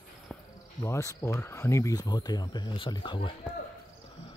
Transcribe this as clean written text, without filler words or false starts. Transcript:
Wasp और हनी बीज बहुत है यहाँ पे, ऐसा लिखा हुआ है।